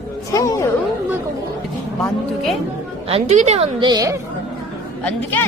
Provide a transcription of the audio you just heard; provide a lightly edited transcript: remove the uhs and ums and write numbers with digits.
새우 물고기. 만두개? 만두개 닮았는데 얘? 만두개.